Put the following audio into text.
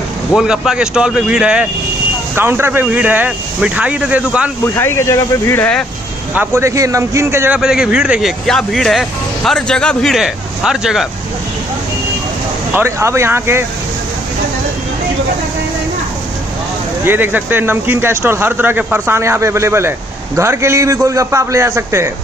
गोलगप्पा के स्टॉल पे भीड़ है, काउंटर पे भीड़ है, मिठाई के दुकान, मिठाई के जगह पे भीड़ है। आपको देखिए नमकीन के जगह पे देखिए भीड़, देखिए क्या भीड़ है, हर जगह भीड़ है, हर जगह। और अब यहाँ के ये देख सकते हैं नमकीन का स्टॉल, हर तरह के फरसान यहाँ पे अवेलेबल है। घर के लिए भी गोलगप्पा आप ले जा सकते हैं।